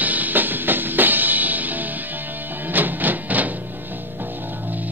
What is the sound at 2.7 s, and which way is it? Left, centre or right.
Printer, right.